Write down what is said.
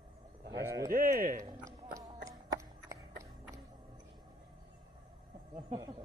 Nice 보지?